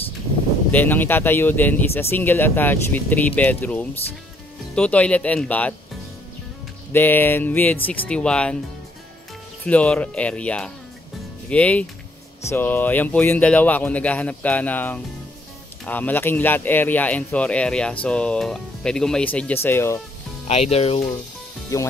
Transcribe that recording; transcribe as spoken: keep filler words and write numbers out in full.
Then, ang itatayo din is a single attached with three bedrooms, two toilet and bath, then with sixty-one floor area. Okay? So, yan po yung dalawa kung naghahanap ka ng uh, malaking lot area and floor area. So, pwede kong maisuggest sa'yo either yung